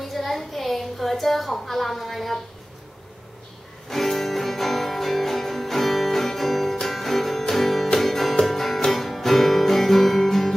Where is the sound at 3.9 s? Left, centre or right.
Centre.